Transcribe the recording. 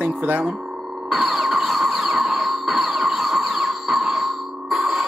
Think for that one.